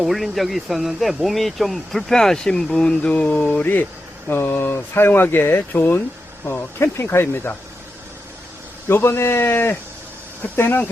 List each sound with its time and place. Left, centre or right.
0.0 s speech: centre
3.1 s speech: left
4.3 s speech: left
8.9 s speech: left